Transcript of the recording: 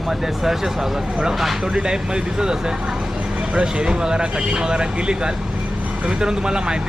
मध्ये सहर्ष स्वागत. थोडं काटोडी टाईपमध्ये दिसत असेल, थोडं शेविंग वगैरे, कटिंग वगैरे केली काल. तर मित्रांनो, तुम्हाला माहिती.